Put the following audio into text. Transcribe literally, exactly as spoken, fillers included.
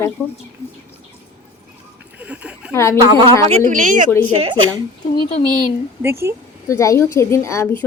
দেখো। আর আমি এখানে না বাবা আমাকে তুলেই বলে ভিডিও করেই যাচ্ছে। যাচ্ছিলাম। তুমি তো মেন। দেখি। তো যাই হোক, সেদিন ভীষণ।